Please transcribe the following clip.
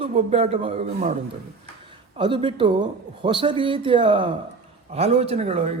ಬೊಬ್ಬೆ ಆಟ ಮಾಡುವಂಥದ್ದು. ಅದು ಬಿಟ್ಟು ಹೊಸ ರೀತಿಯ ಆಲೋಚನೆಗಳು.